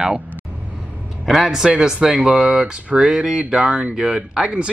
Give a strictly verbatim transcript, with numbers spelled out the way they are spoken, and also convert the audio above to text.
And I'd say this thing looks pretty darn good. I can see